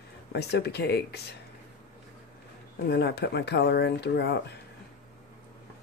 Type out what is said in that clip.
My soapy cakes. And then I put my color in throughout.